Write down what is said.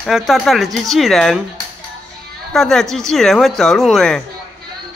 还有大大的机器人，大大的机器人会走路呢。